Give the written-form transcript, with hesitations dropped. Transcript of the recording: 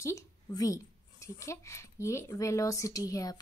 आपकी v, ठीक है, ये वेलोसिटी है।